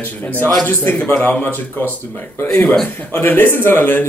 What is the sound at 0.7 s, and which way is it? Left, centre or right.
Speech, left.